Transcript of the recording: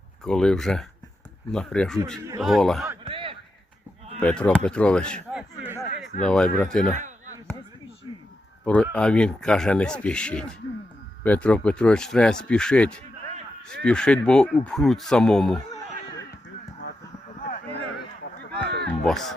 Коли вже напряжуть гола. Петро Петрович, давай, братино. А він каже, не спішіть. Петро Петрович, треба спішить. Спішить, бо упхнуть самому. Бос.